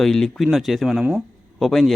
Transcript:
So ఈ లిక్విడ్ని వచ్చేసి మనము ఓపెన్.